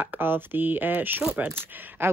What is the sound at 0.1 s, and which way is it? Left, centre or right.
Speech, right.